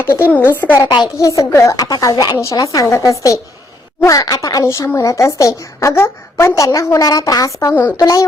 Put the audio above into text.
किती मिस करत आहेत, हे सगळं आता काव्य अनिशाला सांगत असते. वा आता अनिशा म्हणत असते, अगं पण त्यांना होणारा त्रास पाहून तुला.